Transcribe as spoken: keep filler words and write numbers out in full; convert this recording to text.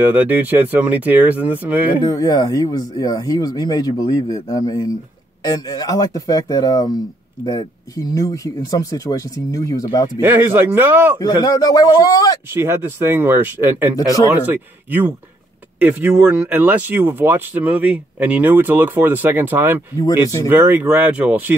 That dude shed so many tears in this movie. That dude, yeah, he was, yeah, he was, he made you believe it. I mean, and, and I like the fact that um that he knew he in some situations he knew he was about to be. Yeah, he's like, no. He's like, no, no, wait, wait, wait, wait. She had this thing where, she, and and, and honestly, you, if you were, unless you have watched the movie and you knew what to look for the second time, you would it's very gradual. She's